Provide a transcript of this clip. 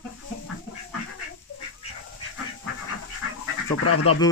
Co prawda były